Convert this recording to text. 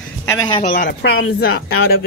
Haven't had a lot of problems out of